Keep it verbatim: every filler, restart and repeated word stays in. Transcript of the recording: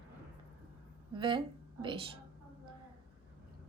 Ve beş.